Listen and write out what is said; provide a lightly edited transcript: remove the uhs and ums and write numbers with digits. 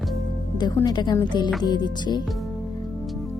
দেখুন, এটাকে আমি তেলে দিয়ে দিচ্ছি।